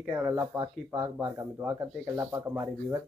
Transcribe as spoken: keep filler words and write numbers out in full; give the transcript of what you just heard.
है और अल्लाह पाक की पाक बारगाह में दुआ करते हैं कि अल्लाह पाक हमारे व्यूअर्स।